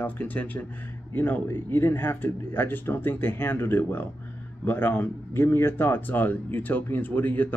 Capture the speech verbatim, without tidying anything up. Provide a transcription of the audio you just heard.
Contention. You know, you didn't have to. I just don't think they handled it well. But um, give me your thoughts, uh, Utopians. What are your thoughts?